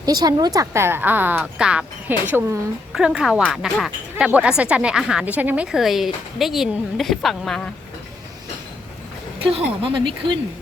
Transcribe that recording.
ดิฉันรู้จักแต่ กาบเหชุมเครื่องคาวหวานนะคะ แต่บทอัศจรรย์ในอาหารดิฉันยังไม่เคยได้ยินได้ฟังมา คือหอมอะมันไม่ขึ้น